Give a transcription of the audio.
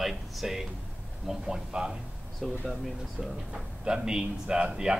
Like, say, 1.5. So what that mean is That means that the